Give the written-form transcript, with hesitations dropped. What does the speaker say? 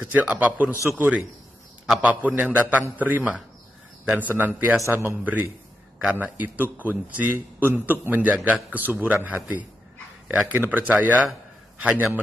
Kecil apapun syukuri, apapun yang datang terima, dan senantiasa memberi. Karena itu kunci untuk menjaga kesuburan hati. Yakin percaya hanya.